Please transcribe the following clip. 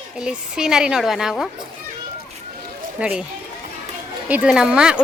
ಇಲ್ಲಿ ಸೀನರಿ ನೋಡುವ ನಾವು. ನೋಡಿ, ಇದು ನಮ್ಮ.